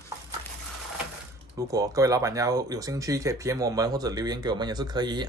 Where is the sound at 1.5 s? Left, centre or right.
Centre.